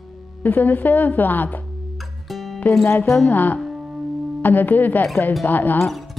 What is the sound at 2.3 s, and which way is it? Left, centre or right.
Music, centre.